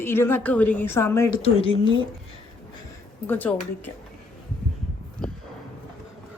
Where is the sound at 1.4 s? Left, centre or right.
Left.